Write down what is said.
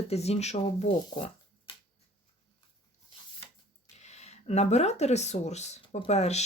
З іншого боку. Набирати ресурс, по-перше.